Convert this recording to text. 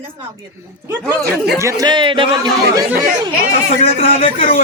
घेतले, डबल घेतले. सगळ्यात राहिले.